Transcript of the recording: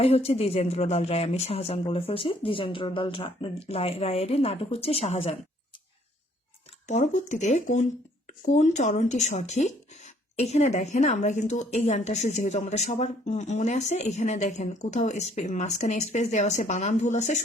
হচ্ছে দ্বিজেন্দ্রলাল রায়, আমি শাহজাহান বলে ফেলছি, দ্বিজেন্দ্রলাল রায়েরই নাটক হচ্ছে শাহজাহান। পরবর্তীতে কোন কোন চরণটি সঠিক? এখানে দেখেন আমরা কিন্তু এই গানটা যেহেতু আমরা সবার মনে আছে, এখানে দেখেন কোথাও মাঝখানে স্পেস দেওয়া আছে, বানান ভুল আছে।